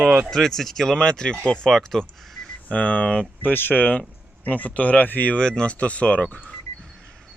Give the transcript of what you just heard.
130 кілометрів по факту. Пише, ну, фотографії видно 140.